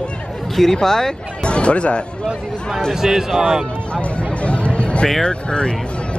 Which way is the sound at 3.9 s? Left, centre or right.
Left.